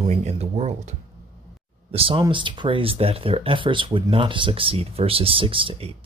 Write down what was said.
In the world. The psalmist prays that their efforts would not succeed, verses 6 to 8.